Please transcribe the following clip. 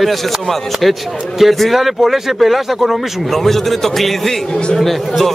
Και της ομάδος. Έτσι. Και επειδή θα είναι πολλές οι πελάτες, θα οικονομήσουμε. Νομίζω ότι είναι το κλειδί. Ναι.